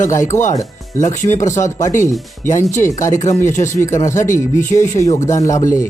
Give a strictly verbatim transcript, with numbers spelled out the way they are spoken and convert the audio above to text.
गायकवाड, लक्ष्मीप्रसाद पाटील यांचे कार्यक्रम यशस्वी करण्यासाठी विशेष योगदान लाभले.